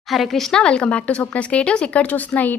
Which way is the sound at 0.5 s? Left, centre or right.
Centre.